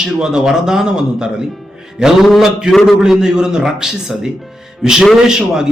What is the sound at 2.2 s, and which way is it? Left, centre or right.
A man's voice, centre.